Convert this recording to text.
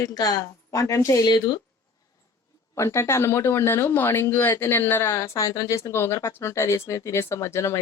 ఇంకా వంట ఏం చేయలేదు. వంట అంటే అన్నమోటి వండాను. మార్నింగ్ అయితే నిన్న సాయంత్రం చేసిన గోంగూర పచ్చడి ఉంటే అది వేసుకుని తినేస్తాం మధ్యాహ్నం.